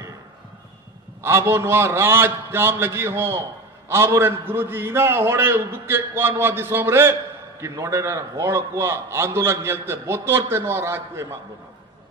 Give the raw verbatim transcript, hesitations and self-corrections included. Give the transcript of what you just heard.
ᱟᱵᱚ ᱱᱚᱣᱟ ᱨᱟᱡᱽ ᱧᱟᱢ ᱞᱟᱹᱜᱤᱫ ᱦᱚᱸ ᱟᱵᱚᱨᱮᱱ ᱜᱩᱨᱩᱡᱤ ᱤᱱᱟᱹᱜ ᱦᱚᱲᱮ ᱩᱰᱩᱠ ᱠᱮᱫ ᱠᱚᱣᱟ ᱱᱚᱣᱟ ᱫᱤᱥᱚᱢ ᱨᱮ ᱠᱤ ᱱᱚᱰᱮ ᱨᱮᱱ ᱦᱚᱲ ᱠᱚᱣᱟᱜ ᱟᱱᱫᱳᱞᱚᱱ ᱧᱮᱞᱛᱮ ᱵᱚᱛᱚᱨ ᱛᱮ ᱱᱚᱣᱟ ᱨᱟᱡᱽ ᱠᱚ ᱮᱢᱟᱜ ᱵᱚᱱᱟ।